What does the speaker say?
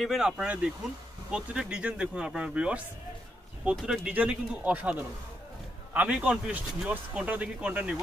নেবেন আপনারা দেখুন, প্রতিটা ডিজাইন দেখুন আপনারা ভিউয়ার্স, প্রতিটা ডিজাইনই কিন্তু অসাধারণ। আমি কনফিউজড ভিউয়ার্স, কোনটা দেখি কোনটা নিব।